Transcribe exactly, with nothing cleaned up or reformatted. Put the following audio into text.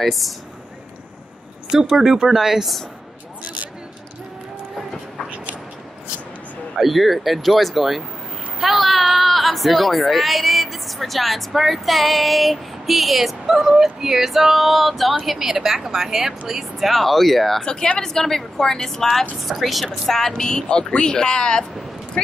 Nice. Super duper nice. Uh, you're and Joy's going. Hello, I'm so You're going, excited. Right? This is for John's birthday. He is years old. Don't hit me in the back of my head, please don't. Oh yeah. So Kevin is gonna be recording this live. This is Krisha beside me. Oh, Krisha. We have